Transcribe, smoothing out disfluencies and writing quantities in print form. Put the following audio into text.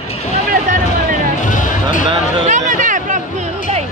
झन् डान्स।